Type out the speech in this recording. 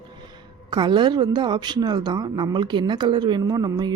Colour வந்து optional தான். நம்மளுக்கு என்ன கலர் வேணுமோ நம்ம.